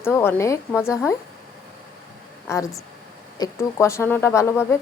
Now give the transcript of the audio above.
তো অনেক মজা হয়। আর একটু কষানোটা ভালোভাবে।